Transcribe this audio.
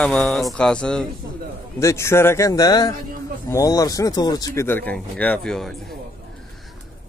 Orqasi bunday tushar ekanda, mollar shuni to'g'ri chiqib ketar ekan, gap yo'q ekan.